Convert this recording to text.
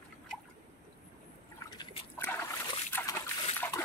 (no speech)